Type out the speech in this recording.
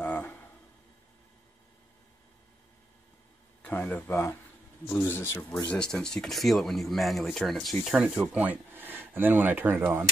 Kind of loses its resistance. You can feel it when you manually turn it. So you turn it to a point, and then when I turn it on,